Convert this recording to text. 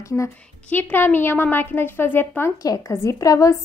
Que pra mim é uma máquina de fazer panquecas e pra você.